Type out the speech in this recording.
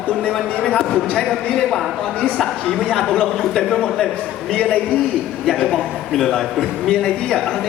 ตุลในวันนี้ไหมครับ ผมใช้คำนี้เลยว่า ตอนนี้สักขีพยานของเราอยู่เต็มไปหมดเลย มีอะไรที่อยากจะบอก มีอะไร มีอะไรที่อยากเอาใน